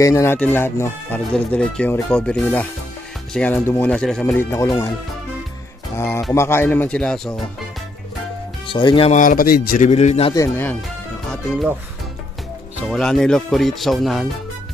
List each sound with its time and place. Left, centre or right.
0.0 s speech: centre
5.9 s speech: centre
8.6 s speech: centre
10.3 s speech: centre
12.8 s speech: centre